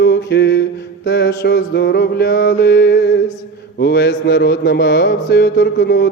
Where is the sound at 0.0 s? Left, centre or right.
Left.